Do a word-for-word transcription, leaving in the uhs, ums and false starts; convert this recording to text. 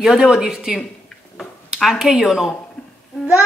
Io devo dirti, anche io no.